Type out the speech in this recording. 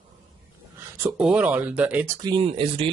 So overall, the Edge screen is really